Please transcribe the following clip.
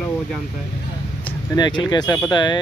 वो जानता है। नहीं, एक्चुअली कैसा है पता है?